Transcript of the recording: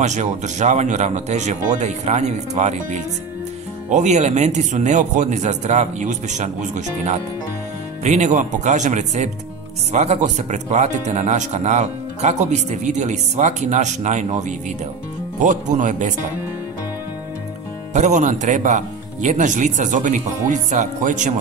Pomaže u održavanju ravnoteže vode i hranjivih tvari u biljci. Ovi elementi su neophodni za zdrav i uspješan uzgoj špinata. Prije nego vam pokažem recept, svakako se pretplatite na naš kanal kako biste vidjeli svaki naš najnoviji video. Potpuno je besplatno. Prvo nam treba jedna žlica zobenih pahuljica koje ćemo